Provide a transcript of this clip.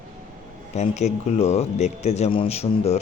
প্যানকেকগুলো দেখতে যেমন সুন্দর।